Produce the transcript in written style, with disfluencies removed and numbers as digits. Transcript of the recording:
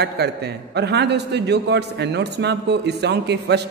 करते हैं। और हाँ दोस्तों, जो chords and notes मैं आपको इस सॉन्ग के फर्स्ट